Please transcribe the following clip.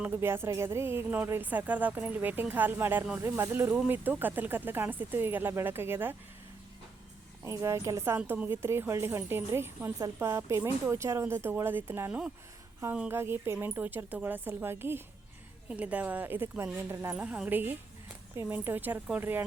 ನನಗೂ ಬೇಸರ ಆಗ್ಯದ ರೀ. ಈಗ ನೋಡ್ರಿ, ಇಲ್ಲಿ ಸರ್ಕಾರ ದವಾಖಾನೆಯಲ್ಲಿ ವೇಟಿಂಗ್ ಹಾಲ್ ಮಾಡ್ಯಾರ ನೋಡ್ರಿ. ಮೊದಲು ರೂಮ್ ಇತ್ತು, ಕತ್ತಲು ಕತ್ಲು ಕಾಣಿಸ್ತಿತ್ತು, ಈಗೆಲ್ಲ ಬೆಳಕಾಗ್ಯದ. ಈಗ ಕೆಲಸ ಅಂತೂ ಮುಗೀತ್ರಿ, ಹೊಳ್ಳಿ ಹೊಂಟೀನಿ ರೀ. ಒಂದು ಸ್ವಲ್ಪ ಪೇಮೆಂಟ್ ವೋಚರ್ ಒಂದು ತೊಗೊಳೋದಿತ್ತು ನಾನು, ಹಾಗಾಗಿ ಪೇಮೆಂಟ್ ವೋಚರ್ ತೊಗೊಳ್ಳೋ ಸಲುವಾಗಿ ಇಲ್ಲಿ ಇದಕ್ಕೆ ಬಂದೀನಿ ರೀ ನಾನು ಅಂಗಡಿಗೆ. ಪೇಮೆಂಟ್ ವೋಚರ್ ಕೊಡ್ರಿ.